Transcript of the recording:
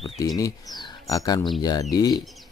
Seperti ini akan menjadi